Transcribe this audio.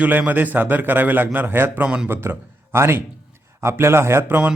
जुलैमध्ये सादर करावे लागणार हयात प्रमाणपत्र आणि आपल्याला हयात प्रमाण.